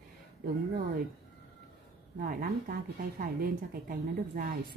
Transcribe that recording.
Đúng rồi. Giỏi lắm, cao cái tay phải lên cho cái cánh nó được dài.